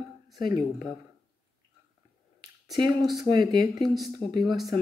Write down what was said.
Za ljubav. Cijelo svoje djetinjstvo bila sam